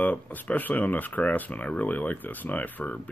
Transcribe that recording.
Especially on this Craftsman. I really like this knife for